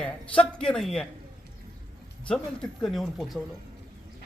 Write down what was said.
शक्य नाहीये. जमेल तितकं नेऊन पोचवलं.